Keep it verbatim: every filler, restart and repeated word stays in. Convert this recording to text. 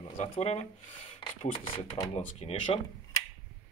Zatvorena. Spusti se tromblonski nišan.